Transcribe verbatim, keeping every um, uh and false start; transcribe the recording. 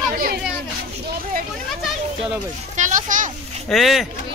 चलो भाई, चलो सर। ए।